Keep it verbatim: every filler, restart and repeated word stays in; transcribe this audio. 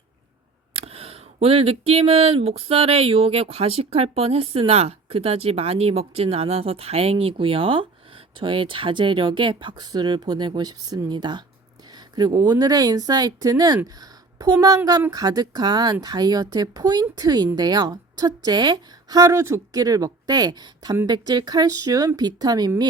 오늘 느낌은 목살의 유혹에 과식할 뻔했으나 그다지 많이 먹진 않아서 다행이고요. 저의 자제력에 박수를 보내고 싶습니다. 그리고 오늘의 인사이트는 포만감 가득한 다이어트의 포인트인데요. 첫째, 하루 두 끼를 먹되 단백질, 칼슘, 비타민 및